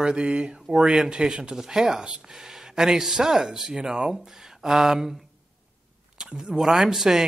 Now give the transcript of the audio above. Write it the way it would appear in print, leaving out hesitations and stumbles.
The orientation to the past. And he says, what I'm saying